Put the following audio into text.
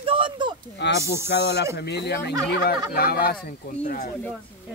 Has buscado a la familia Mengíbar, la vas a encontrar.